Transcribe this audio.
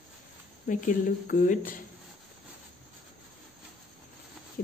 Make it look good.